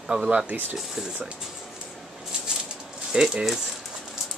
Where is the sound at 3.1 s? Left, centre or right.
Centre.